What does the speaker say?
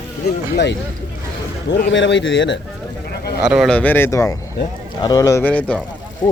இது ஃபுல்லாயிட்டு 100க்கு மேலே போயிட்டு என்ன? 60 பேர் ஏற்றுவாங்க. 60 பேர் ஏற்றுவாங்க.